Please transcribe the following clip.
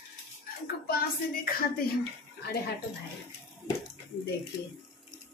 आपको पास से दिखाते हैं। अरे हटो भाई, देखिए।